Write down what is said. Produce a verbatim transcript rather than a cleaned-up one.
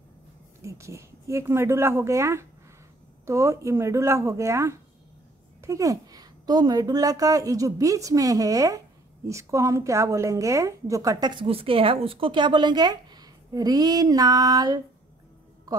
देखिए ये एक मेडुला हो गया, तो ये मेडुला हो गया, ठीक है। तो मेडुला का ये जो बीच में है इसको हम क्या बोलेंगे, जो कटक्स घुस के है उसको क्या बोलेंगे, रीनाल।